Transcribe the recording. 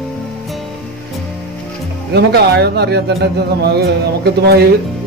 ഇത് നമുക്ക് ആയോന്ന് അറിയാൻ തന്നെ നമുക്കിതുമായി.